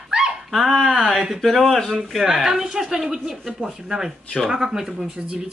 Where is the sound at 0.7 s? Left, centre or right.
Centre.